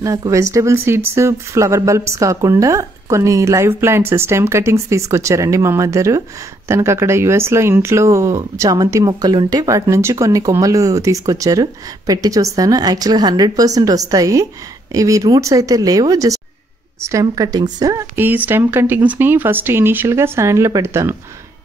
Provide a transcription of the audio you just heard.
నాకు vegetable seeds, flower bulbs కాకుండా కొన్ని live plants stem cuttings తీసుకొచ్చారండి మా మదరు. తనకు అక్కడ యుఎస్లో ఇంట్లో చామంతి మొక్కలు ఉంటే వాటి నుంచి కొన్ని కొమ్మలు తీసుకొచ్చారు. పెట్టి చూస్తాను. యాక్చువల్గా 100% వస్తాయి. ఇవి రూట్స్ అయితే లేవు, just stem cuttings. ఈ స్టెమ్ కటింగ్స్ని ఫస్ట్ ఇనీషియల్గా శాండ్లో పెడతాను.